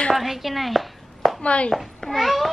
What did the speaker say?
Rồi hay cái này. Mày.